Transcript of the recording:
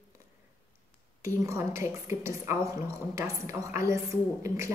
Den Kontext gibt es auch noch und das sind auch alles so im